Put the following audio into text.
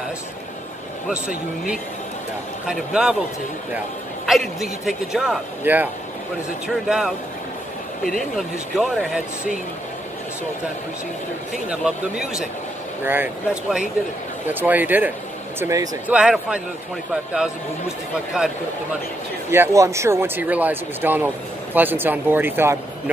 Plus a unique kind of novelty. Yeah. I didn't think he'd take the job. Yeah. But as it turned out, in England, his daughter had seen Assault on Precinct 13 and loved the music. Right. And that's why he did it. That's why he did it. It's amazing. So I had to find another 25,000 who Moustapha Akkad put up the money. Yeah, well, I'm sure once he realized it was Donald Pleasence on board, he thought, no.